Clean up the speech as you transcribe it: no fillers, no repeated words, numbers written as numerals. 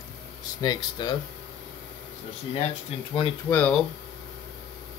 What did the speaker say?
Snake stuff. So she hatched in 2012.